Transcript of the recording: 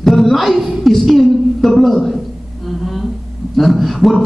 The life is in the blood. What